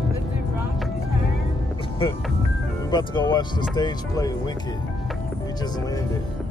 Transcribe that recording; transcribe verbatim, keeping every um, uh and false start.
Is it wrong to turn? We're about to go watch the stage play Wicked. We just landed.